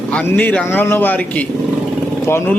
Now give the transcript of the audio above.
అన్ని రంగంలో వారికి పనులు.